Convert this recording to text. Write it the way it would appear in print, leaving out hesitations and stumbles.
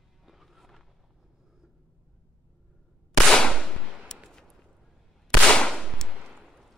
(no speech)